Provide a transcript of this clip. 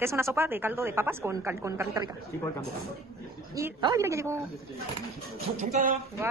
Es una sopa de caldo de papas con carnita rica. Y, ¡ay, mira, ya llegó! Wow.